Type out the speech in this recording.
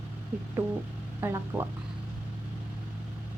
ഇട്ടു ഇളക്കുക.